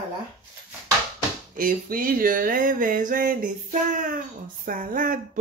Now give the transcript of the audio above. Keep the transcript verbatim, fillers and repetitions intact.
Voilà. Et puis, j'aurai besoin de ça en salade.